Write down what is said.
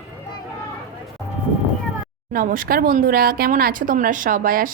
নমস্কার বন্ধুরা, কেমন আছো তোমরা সবাই? আশা